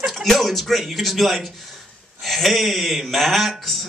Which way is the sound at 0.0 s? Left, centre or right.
Centre.